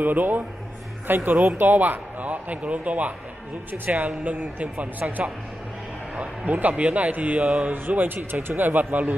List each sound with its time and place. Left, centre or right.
0.0 s speech: right
6.1 s a man's voice: right